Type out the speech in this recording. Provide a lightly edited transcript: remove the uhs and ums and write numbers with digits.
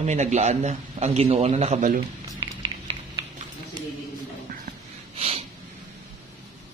May naglaan na. Ang Ginoo na nakabalo.